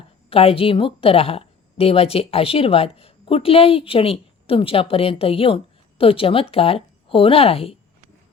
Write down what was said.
काळजीमुक्त राहा. देवाचे आशीर्वाद कुठल्याही क्षणी तुमच्यापर्यंत येऊन तो चमत्कार होणार आहे.